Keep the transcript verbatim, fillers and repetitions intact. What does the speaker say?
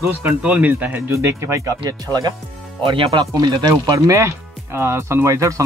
Cruise control मिलता है, जो देख के भाई काफ़ी अच्छा लगा। और यहाँ पर आपको मिल जाता है ऊपर में सनवाइजर।